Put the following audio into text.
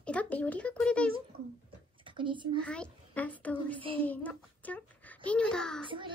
え、だってよりがこれだよ。確認します。はい、ラスト、せーの、じゃん。レニョだ。すごい。